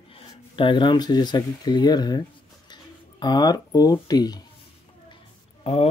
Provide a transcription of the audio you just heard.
Diagram से जैसा कि क्लियर है, ROT।